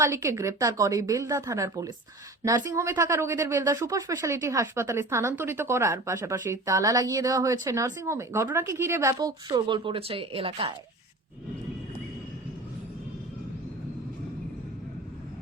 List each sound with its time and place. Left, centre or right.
0.0 s speech: centre